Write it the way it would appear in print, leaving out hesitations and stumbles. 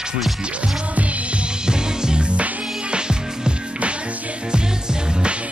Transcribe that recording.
Freakier.